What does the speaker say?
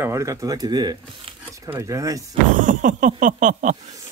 悪かっただけで力いらないっす。